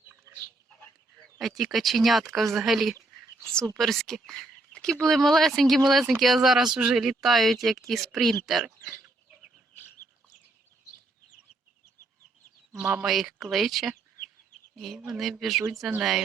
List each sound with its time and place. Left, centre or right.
1.4 s speech: centre
12.8 s speech: centre
13.1 s speech: centre